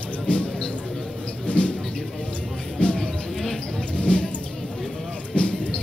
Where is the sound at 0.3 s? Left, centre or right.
Left.